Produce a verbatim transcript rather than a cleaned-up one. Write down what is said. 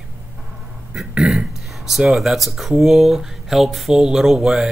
So that's a cool, helpful little way.